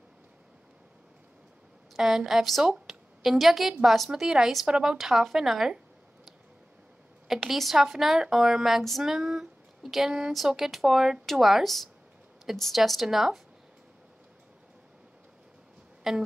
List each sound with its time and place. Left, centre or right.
2.0 s a woman's voice: centre
4.1 s a woman's voice: centre
4.9 s speech: centre
7.2 s a woman's voice: centre
9.0 s a sound: centre
10.3 s a woman's voice: centre
11.6 s speech: centre
16.1 s speech: centre